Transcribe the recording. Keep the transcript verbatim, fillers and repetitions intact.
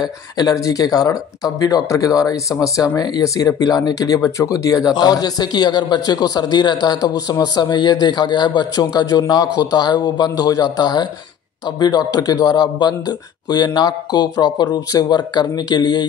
Allergy के कारण, तब भी डॉक्टर के द्वारा इस समस्या में ये सिरप पिलाने के लिए बच्चों को दिया जाता है। और जैसे कि अगर बच्चे को सर्दी रहता है तब उस समस्या में ये देखा गया है बच्चों का जो नाक होता है वो बंद हो जाता है, तब भी डॉक्टर के द्वारा बंद हुए नाक को प्रॉपर रूप से वर्क करने के लिए।